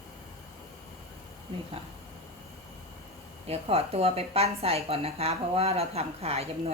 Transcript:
นี่ค่ะ เดี๋ยวขอตัวไปปั้นใส่ก่อนนะคะ เพราะว่าเราทำขายจำนวน